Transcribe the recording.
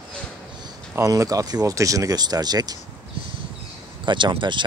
Anlık akü voltajını gösterecek. Kaç amper.